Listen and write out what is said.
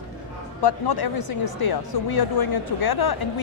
But not everything is there. So we are doing it together, and we